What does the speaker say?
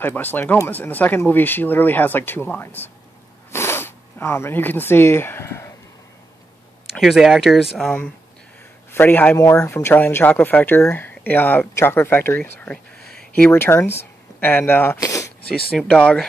Played by Selena Gomez. In the second movie, she literally has like two lines. And you can see, here's the actors. Freddie Highmore from Charlie and the Chocolate Factory, sorry. He returns, and see Snoop Dogg.